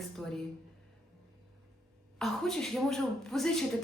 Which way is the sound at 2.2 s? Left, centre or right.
Centre.